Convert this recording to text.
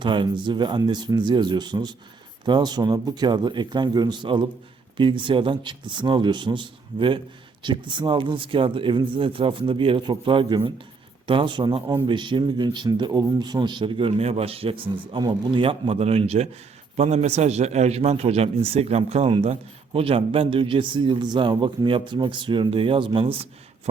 Tarihinizi ve anne isminizi yazıyorsunuz. Daha sonra bu kağıdı ekran görüntüsü alıp bilgisayardan çıktısını alıyorsunuz ve çıktısını aldığınız kağıdı evinizin etrafında bir yere toprağa gömün. Daha sonra 15-20 gün içinde olumlu sonuçları görmeye başlayacaksınız. Ama bunu yapmadan önce bana mesajla Ercüment Hocam Instagram kanalından "Hocam, ben de ücretsiz yıldızname bakımı yaptırmak istiyorum" diye yazmanız.